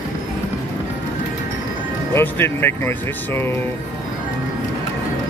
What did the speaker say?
Those didn't make noises, so.